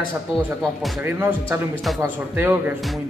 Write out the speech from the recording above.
Gracias a todos y a todas por seguirnos, echarle un vistazo al sorteo, que es muy